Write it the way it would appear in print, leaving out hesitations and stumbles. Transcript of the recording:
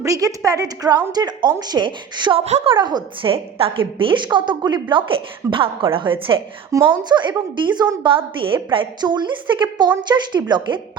Brigade parade গ্রাউন্ডের অংশে সভা করা হচ্ছে, তাকে বেশ কতকগুলি ব্লকে ভাগ করা হয়েছে। মঞ্চ এবং ডি জোন বাদ দিয়ে প্রায় 40 থেকে 50টি ব্লকে।